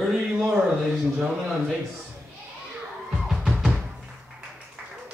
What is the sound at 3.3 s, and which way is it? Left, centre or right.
Music, centre.